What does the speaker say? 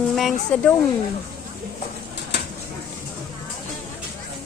แมงสะดุ้ง